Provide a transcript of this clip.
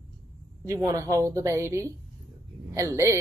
You want to hold the baby? Hello.